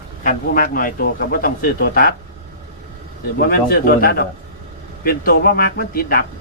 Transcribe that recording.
คันผู้มักหน่อยตัวก็บ่ต้องซื้อตัวตัด ซื้อบ่แม่นซื้อตัวตัดดอก เป็นตัวบ่มักมันติดดับ